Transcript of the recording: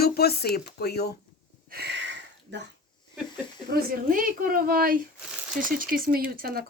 Посипкою. Да. Прозірний коровай. Шишечки сміються на.